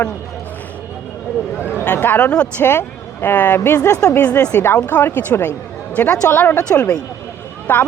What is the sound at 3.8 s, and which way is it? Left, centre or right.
Speech, left.